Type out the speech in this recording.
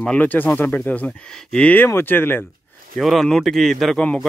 మళ్ళీ వచ్చే సంవత్సరం పెడితే వస్తుంది. ఏం వచ్చేది లేదు. ఎవరో నూటికి ఇద్దరికో ముగ్గురు.